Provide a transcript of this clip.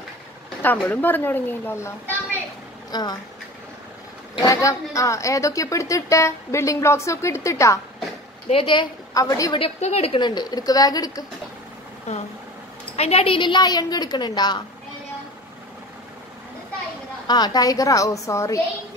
തമിഴും പറഞ്ഞു തുടങ്ങിയല്ലോ അല്ല. ആ വേഗം. ആ ഏതൊക്കെ ഇപ്പൊ എടുത്തിട്ടേ? ബിൽഡിംഗ് ബ്ലോക്സ് ഒക്കെ എടുത്തിട്ടാ? ദേ ദേ അവിടെ ഇവിടെ ഒക്കെ എടുക്കണുണ്ട്. എടുക്ക്, വേഗം എടുക്ക്. ആ അതിന്റെ അടിയിൽ ലയൺ എടുക്കണുണ്ടാ? ആ ടൈഗറാ. ഓ സോറി.